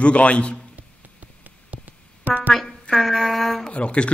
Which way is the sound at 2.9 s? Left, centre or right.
Centre.